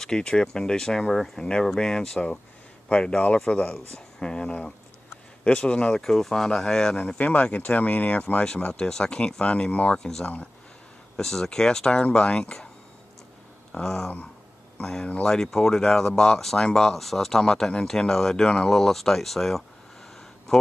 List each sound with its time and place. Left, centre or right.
0.0 s speech: centre
1.4 s a man's voice: centre
6.0 s speech: centre; by 9.9 s left
9.9 s speech: centre
10.2 s speech: left
11.1 s speech: centre
13.7 s a sound: centre
14.8 s speech: centre
18.7 s speech: centre